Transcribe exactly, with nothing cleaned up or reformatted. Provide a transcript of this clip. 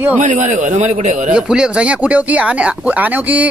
मैले गरेको होइन, मैले कुटेको हो। यो फुलेको छ यहाँ, कुट्यौ कि हाने हान्यौ कि?